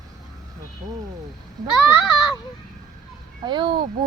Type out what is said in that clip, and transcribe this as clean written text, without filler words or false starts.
हो. बघ तिथं. अयो.